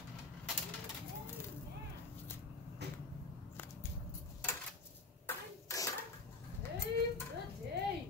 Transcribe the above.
Save the day.